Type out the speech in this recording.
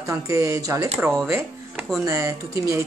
Anche già le prove con tutti i miei.